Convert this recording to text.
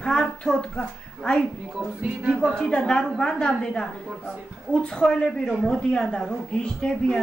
ფართოდ აი ნიკოპსიდან დარუბანდამდე და უცხოელები რომ მოდიან და რო გიждდებიან.